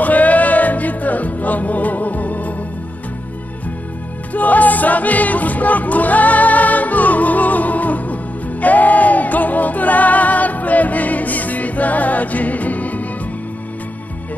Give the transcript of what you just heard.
Morrer de tanto amor. Dois amigos procurando encontrar felicidade.